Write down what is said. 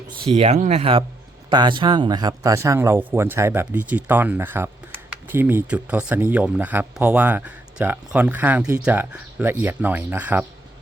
เขียงนะครับ ตาชั่งนะครับ ตาชั่งเราควรใช้แบบดิจิตอลนะครับ ที่มีจุดทศนิยมนะครับ เพราะว่าจะค่อนข้างที่จะละเอียดหน่อยนะครับ